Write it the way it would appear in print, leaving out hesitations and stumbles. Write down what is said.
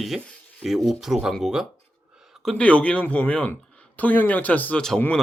이게? 이 5% 광고가? 근데 여기는 보면 통영경찰서 정문.